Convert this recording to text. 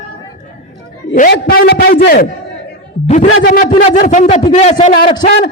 एक पाहिलं पाहिजे, दुसऱ्या जमातीला जर समजा तिकडे असेल आरक्षण.